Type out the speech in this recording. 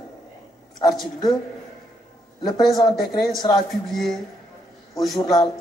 Article 2. Le présent décret sera publié au journal.